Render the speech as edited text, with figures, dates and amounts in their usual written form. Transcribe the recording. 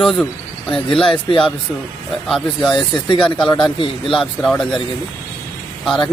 ఈరోజు మన జిల్లా ఎస్పీ గారిని కలవడానికి జిల్లా ఆఫీస్కి రావడం జరిగింది. ఆ రకంగా.